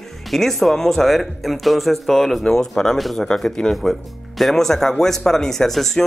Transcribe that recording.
Y listo, vamos a ver entonces todos los nuevos parámetros acá que tiene el juego. Tenemos acá West para iniciar sesión.